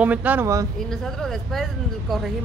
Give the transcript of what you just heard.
Comentar, va. Y nosotros después corregimos.